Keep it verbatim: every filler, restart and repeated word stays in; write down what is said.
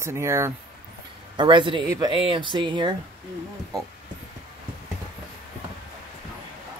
In here, a Resident Evil A M C here. Mm-hmm. Oh.